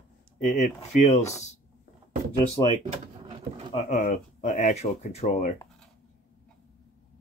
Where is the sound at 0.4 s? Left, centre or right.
Left.